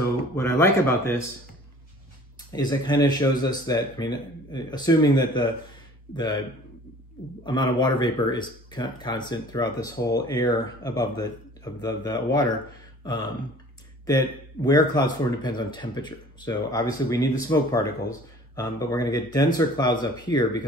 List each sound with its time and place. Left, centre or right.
0.0 s speech: centre
2.5 s speech: centre
7.4 s speech: centre
14.0 s speech: centre